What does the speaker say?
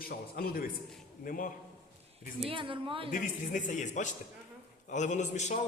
Змішалось. А ну дивись, нема різниці. Ні, нормально. Дивись, різниця є, бачите? Але воно змішалося.